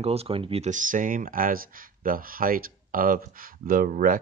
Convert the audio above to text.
Is going to be the same as the height of the